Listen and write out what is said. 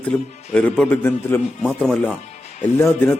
Republic ദിനത്തിലും മാത്രമല്ല, എല്ലാ ദിന.